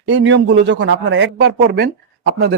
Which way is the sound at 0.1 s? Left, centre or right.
Right.